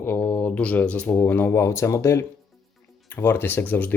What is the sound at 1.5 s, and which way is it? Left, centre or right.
Speech, left.